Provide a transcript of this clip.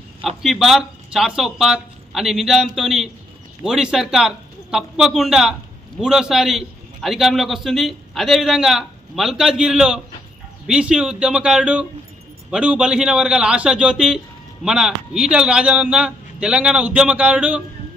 అబ్కీ bar 400 పార్ అనే నినాదంతో మోడీ సర్కార్ తప్పకుండా మూడోసారి అధికారంలోకి వస్తుంది. అదేవిధంగా మల్కాజ్గిరిలో బీసీ ఉద్యమకారుడు, బడుగు బలహీన వర్గాల ఆశాజ్యోతి మన ఈటల రాజన్న తెలంగాణ ఉద్యమకారుడు.